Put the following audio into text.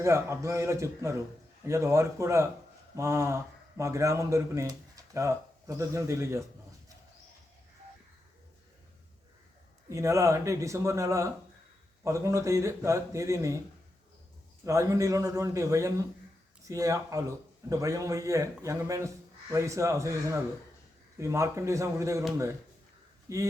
అర్థమయ్యేలా చెప్తున్నారు. అంచేత వారికి కూడా మా మా గ్రామం తరపుని కృతజ్ఞతలు తెలియజేస్తున్నాం. ఈ నెల అంటే డిసెంబర్ నెల 11వ తేదీని రాజమండ్రిలో ఉన్నటువంటి YMCA hall, అంటే YMYA young men's vice association hall, ఇది మార్కండేయ స్వామి గుడి దగ్గర ఉంది. ఈ